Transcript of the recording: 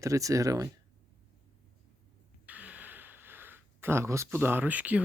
30 гривень. Так, господарочки.